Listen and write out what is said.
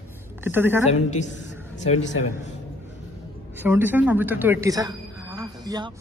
कितना दिखा रहा है? 77। 77, अभी तक तो 80 था। यहाँ।